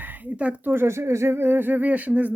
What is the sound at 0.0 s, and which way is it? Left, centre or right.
Speech, right.